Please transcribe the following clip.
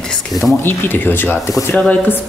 ですけれども、EP という表示があって、こちらがエクス